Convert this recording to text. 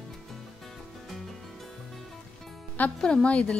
அப்புறமா இதில்